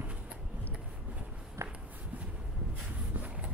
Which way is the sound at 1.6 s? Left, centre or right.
Right.